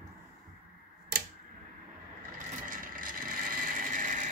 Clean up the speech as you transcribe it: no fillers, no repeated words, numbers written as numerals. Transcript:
(no speech)